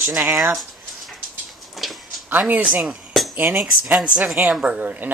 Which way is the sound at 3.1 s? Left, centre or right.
Centre.